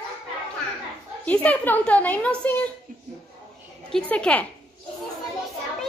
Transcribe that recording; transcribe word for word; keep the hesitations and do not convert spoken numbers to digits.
O que você tá aprontando aí, mocinha? O que que você quer?